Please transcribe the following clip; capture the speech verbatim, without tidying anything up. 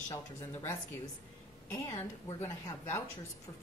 Shelters and the rescues. And we're gonna have vouchers for